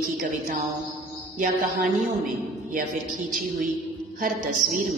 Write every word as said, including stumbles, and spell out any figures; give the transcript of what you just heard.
लिखी कविताओं या कहानियों में या फिर खींची हुई हर तस्वीर।